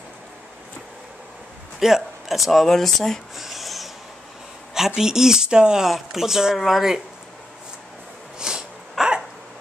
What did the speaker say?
Yeah, that's all I want to say. Happy Easter! What's up, everybody?